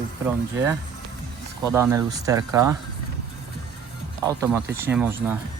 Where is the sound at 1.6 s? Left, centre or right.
Centre.